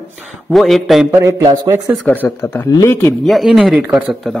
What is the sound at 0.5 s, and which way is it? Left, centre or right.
Speech, centre.